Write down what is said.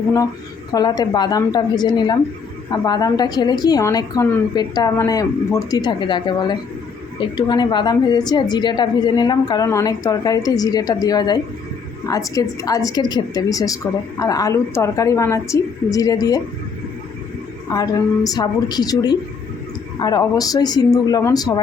শুকনো খোলাতে বাদামটা ভেজে নিলাম। আর বাদামটা খেলে কি অনেকক্ষণ পেটটা মানে ভর্তি থাকে যাকে বলে। একটুখানি বাদাম ভেজেছি আর জিরেটা ভেজে নিলাম, কারণ অনেক তরকারিতেই জিরেটা দেওয়া যায় আজকের ক্ষেত্রে বিশেষ করে। আর আলুর তরকারি বানাচ্ছি জিরে দিয়ে, আর সাবুর খিচুড়ি, আর অবশ্যই সিন্দুক লবণ সবাই।